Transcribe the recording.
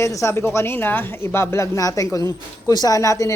Sabi ko kanina, iba-vlog natin kung saan natin.